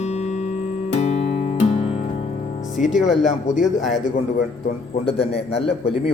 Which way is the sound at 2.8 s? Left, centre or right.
Centre.